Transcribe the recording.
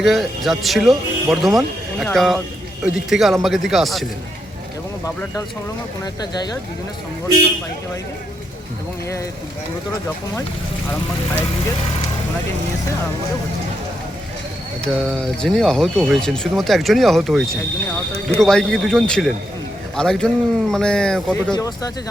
যাচ্ছিল বর্ধমান, একটা ওই দিক থেকে আরামবাগের দিকে আসছিলেন এবং বাবলার ডাল সংলগ্ন কোনো একটা জায়গায় দুজনের সংঘর্ষ হয় বাইকে বাইকে এবং এ গুরুতর জখম হয়। আরামবাগ ফায়ার ব্রিগেড ওনাকে নিয়ে এসে আরামবাগে ভর্তি করে। আচ্ছা, যিনি আহত হয়েছেন শুধুমাত্র একজনই আহত হয়েছেন? একজনই আহত হয়েছে। দুটো বাইকে কি দুজন ছিলেন? আর একজন মানে কতটা কী অবস্থা আছে?